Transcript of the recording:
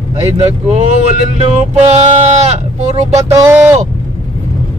Ay nako, walang lupa. Puro bato.